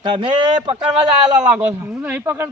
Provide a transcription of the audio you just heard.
તમે પકડવા જ આયેલા લાગો છો. હું નહીં પકડ.